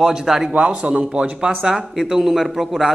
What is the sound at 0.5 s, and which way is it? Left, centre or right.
A man's voice, right.